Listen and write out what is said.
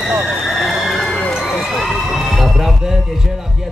Naprawdę niedziela.